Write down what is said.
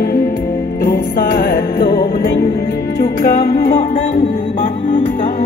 ទ្រង់សែនទោមនិញជូកម្មបកដេញបាត់កា។